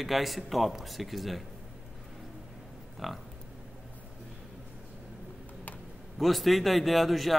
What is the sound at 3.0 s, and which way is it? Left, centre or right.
Speech, centre.